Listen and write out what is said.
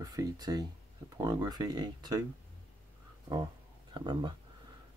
Graffiti. Is it Pornograffitti 2? Oh, can't remember.